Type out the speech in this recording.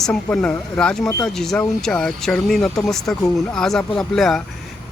संपन्न राजमाता जिजाऊंच्या चरणी नतमस्तक होऊन आज आपण आपल्या.